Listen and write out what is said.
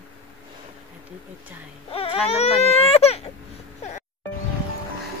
Daddy ไปจ่ายค่าน้ำมันค่ะ